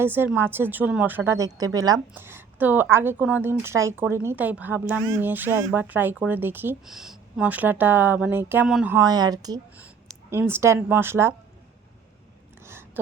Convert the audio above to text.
মাছের ঝোল মশলাটা দেখতে পেলাম। তো আগে কোনো দিন ট্রাই করিনি, তাই ভাবলাম নিয়ে এসে একবার ট্রাই করে দেখি মশলাটা মানে কেমন হয় আর কি, ইনস্ট্যান্ট মশলা। তো।